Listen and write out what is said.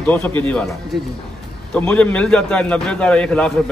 200 KG वाला। जी जी। तो मुझे मिल जाता है 90,000, 1 लाख रुपए।